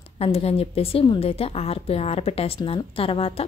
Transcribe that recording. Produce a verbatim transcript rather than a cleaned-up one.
అందుకని చెప్పేసి ముందైతే ఆరప ఆరపెట్టేస్తున్నాను. తర్వాత.